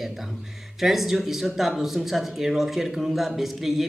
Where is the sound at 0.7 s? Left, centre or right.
Centre.